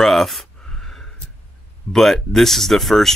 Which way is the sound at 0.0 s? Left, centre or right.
Centre.